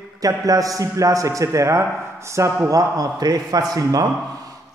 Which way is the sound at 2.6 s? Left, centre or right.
Right.